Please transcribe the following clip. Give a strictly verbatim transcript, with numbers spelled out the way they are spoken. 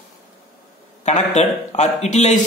Connected or utilized.